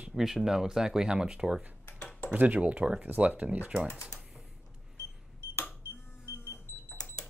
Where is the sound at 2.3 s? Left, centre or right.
Right.